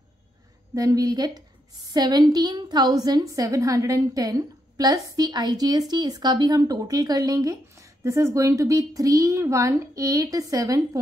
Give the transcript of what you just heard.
Then we'll get 17,710 plus the IGST, इसका भी हम टोटल कर लेंगे। This is going to be 3187.